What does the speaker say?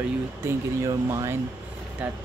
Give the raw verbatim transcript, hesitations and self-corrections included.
You think in your mind that.